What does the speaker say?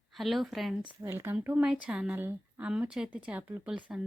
Hello friends, welcome to my channel. అమ్మ చేతి చేపల పులుసు.